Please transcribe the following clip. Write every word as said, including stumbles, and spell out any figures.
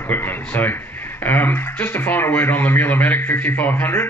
Equipment. So um, just a final word on the Mulomatic fifty-five hundred.